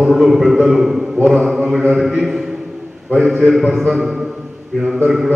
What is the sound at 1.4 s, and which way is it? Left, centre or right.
Mantra, centre.